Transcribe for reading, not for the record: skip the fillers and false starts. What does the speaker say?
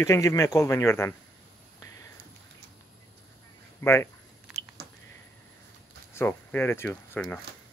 You can give me a call when you're done. Bye. So, we are at you, Sorina.